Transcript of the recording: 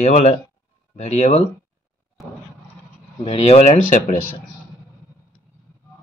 Variable and separation.